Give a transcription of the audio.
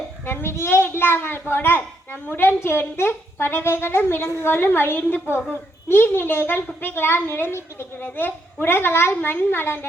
நம்மிடையே இல்லாமல் போனால் நம்முடன் சேர்ந்து பறவைகளும் விலங்குகளும் அழிந்து போகும். நீர்நிலைகள் குப்பைகளால் நிரம்பி கிடக்கிறது. உரங்களால் மண் மலர்ந்த.